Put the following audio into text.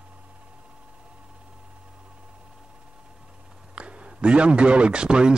The young girl explains